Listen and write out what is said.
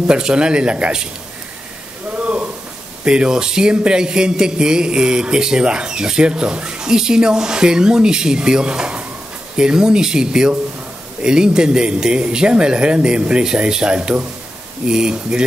Personal en la calle. Pero siempre hay gente que se va, ¿no es cierto? Y si no, que el municipio, el intendente, llame a las grandes empresas de Salto y